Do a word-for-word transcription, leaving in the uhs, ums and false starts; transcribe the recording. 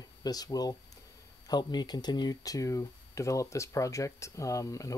This will help me continue to develop this project um, and